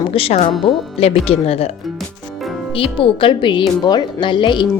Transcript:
നമുക്ക് ഷാമ്പു ലഭിക്കുന്നത്. ഈ പൂക്കൾ പിഴിയുമ്പോൾ നല്ല